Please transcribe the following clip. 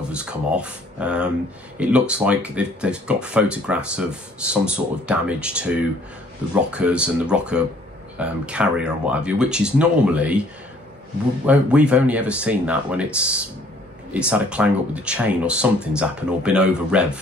Has come off. It looks like they've got photographs of some sort of damage to the rockers and the rocker carrier and what have you, which is normally, we've only ever seen that when it's had a clang up with the chain or something's happened or been over revved.